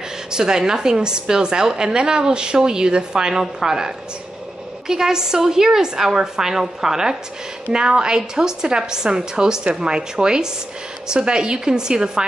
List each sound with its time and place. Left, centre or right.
0.3 s a woman's voice: centre